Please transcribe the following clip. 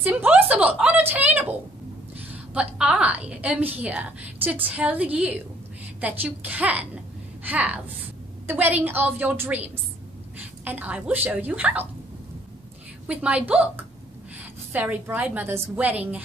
It's impossible, unattainable. But I am here to tell you that you can have the wedding of your dreams. And I will show you how. With my book, Fairy Bridemother's Wedding